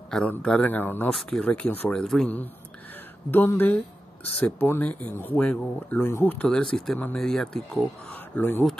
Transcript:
Darren Aronofsky, Requiem for a Dream, donde se pone en juego lo injusto del sistema mediático, lo injusto.